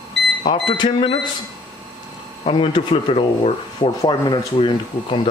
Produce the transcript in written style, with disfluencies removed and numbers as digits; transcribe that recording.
After 10 minutes, I'm going to flip it over. For 5 minutes, we're going to cook on the